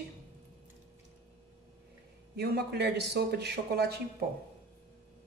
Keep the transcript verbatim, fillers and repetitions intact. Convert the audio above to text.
E uma colher de sopa de chocolate em pó.